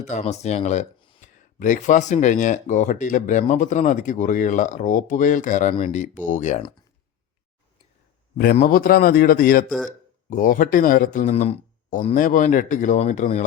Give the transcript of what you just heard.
താമസിച്ച് ഞങ്ങൾ ബ്രേക്ക്ഫാസ്റ്റും കഴിഞ്ഞ് ഗോഹട്ടിയിലെ ബ്രഹ്മപുത്ര നദിക്ക് കുറുകെയുള്ള റോപ്പ് വേയിൽ കയറാൻ വേണ്ടി പോവുകയാണ്. ബ്രഹ്മപുത്ര നദിയുടെ തീരത്ത് ഗോഹട്ടി നഗരത്തിൽ നിന്നും 1.8 കിലോമീറ്റർ.